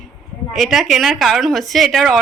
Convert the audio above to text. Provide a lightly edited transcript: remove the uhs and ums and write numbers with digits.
এটা কেনার কারণ হচ্ছে এটার।